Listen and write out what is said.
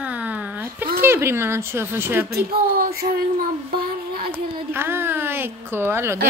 Ah, e perché prima non ce lo faceva prima? Tipo c'aveva una barra che la difendeva. Ah, ecco, allora.